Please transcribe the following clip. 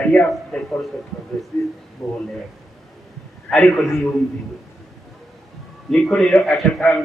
Alliance des Forces Progressistes Burundaises, ariko ntiyumviwe. Niko rero aca.